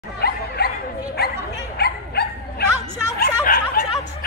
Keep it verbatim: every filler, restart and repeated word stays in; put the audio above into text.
Out, out, out, out, out.